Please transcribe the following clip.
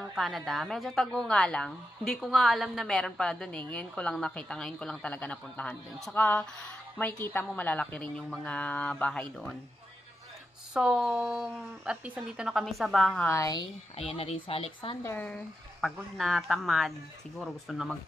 Canada. Medyo tago nga lang. Hindi ko nga alam na meron pala dun eh. Ngayon ko lang nakita. Ngayon ko lang talaga napuntahan dun. Tsaka, makikita mo malalaki rin yung mga bahay doon. So, at least nandito na kami sa bahay. Ayan na rin si Alexander. Pagod na, tamad. Siguro gusto na.